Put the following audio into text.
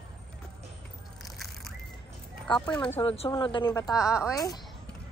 Kapoy man sunod-sunod na ni bataa oy.